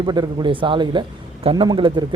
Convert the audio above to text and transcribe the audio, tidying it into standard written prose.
இருக்கக்கூடிய சாலையில் கண்ணமங்கலத்திற்கு